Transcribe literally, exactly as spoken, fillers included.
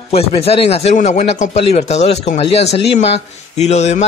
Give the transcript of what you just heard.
Pues pensar en hacer una buena Copa Libertadores con Alianza Lima y lo demás.